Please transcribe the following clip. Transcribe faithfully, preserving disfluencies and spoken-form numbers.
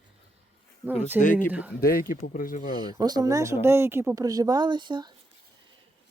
Ну, це не Коротше, деякі, відео. деякі поприживалися. Основне, що деякі поприживалися.